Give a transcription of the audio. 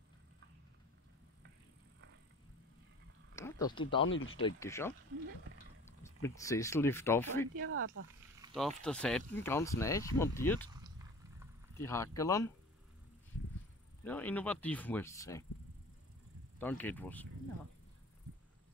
Ja, da ist die Downhill-Strecke, schau. Mhm. Mit Sessellift auf. Da auf der Seite ganz neu montiert. Die Hakerln. Ja, innovativ muss es sein. Dann geht was. Genau.